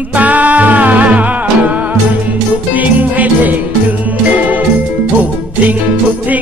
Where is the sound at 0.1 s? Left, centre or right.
Right.